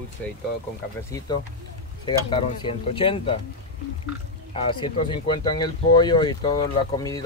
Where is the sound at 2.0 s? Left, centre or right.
Centre.